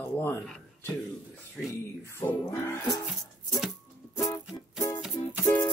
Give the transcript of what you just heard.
1, 2, 3, 4.